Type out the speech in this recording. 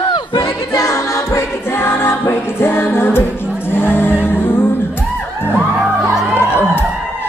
Break it down, I break it down, I break it down, I break it down.